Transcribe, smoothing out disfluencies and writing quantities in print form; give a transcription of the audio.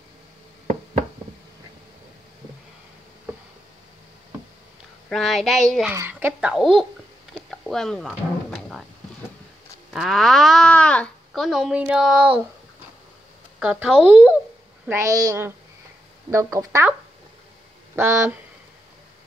Rồi đây là cái tủ. Cái tủ mình mở các bạn coi. À, có Nomino, cờ thú, đèn, đồ cột tóc.